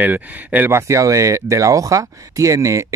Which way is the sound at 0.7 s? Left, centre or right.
Right.